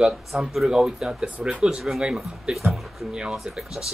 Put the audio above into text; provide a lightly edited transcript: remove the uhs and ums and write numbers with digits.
サンプルが置いてあって、それと自分が今買ってきたものを組み合わせて写真。